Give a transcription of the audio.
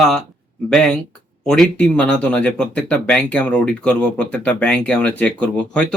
Bank audit team বানাতো না যে প্রত্যেকটা ব্যাংকে আমরা অডিট করব, প্রত্যেকটা ব্যাংকে আমরা চেক করব। হয়তো।